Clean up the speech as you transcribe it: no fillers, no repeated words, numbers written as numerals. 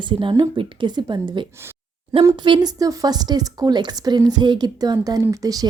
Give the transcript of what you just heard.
ನಾನು ಬಿಟ್ಕೇಸಿ ಬಂದ್ವಿ. ನಮ್ಮ ಟ್ವಿನ್ಸ್ದು first day school experience ಹೇಗಿತ್ತು ಅಂತ ನಿಮ್ಮ ಜೊತೆ ಶೇರ್.